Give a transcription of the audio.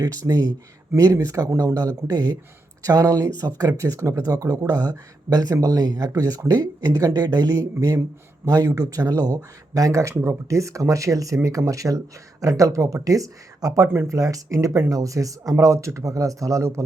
అప్డేట్స్ని మీరు మిస్ కాకుండా ఉండాలనుకుంటే ఛానల్ని సబ్స్క్రైబ్ చేసుకున్న ప్రతి ఒక్కరు కూడా బెల్ సింబల్ని యాక్టివ్ చేసుకోండి. ఎందుకంటే డైలీ మేము మా యూట్యూబ్ ఛానల్లో bank auction properties, commercial, semi commercial, rental properties, apartment flats, independent houses, Amaravati చుట్టుపక్కల స్థలాలు, పొలాలు.